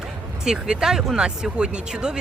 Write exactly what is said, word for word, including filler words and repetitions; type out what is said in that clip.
Всіх вітаю! У нас сьогодні чудові.